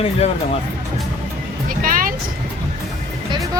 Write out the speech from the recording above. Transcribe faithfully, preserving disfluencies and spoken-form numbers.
Enjoy करता मस्त. एकांश, baby.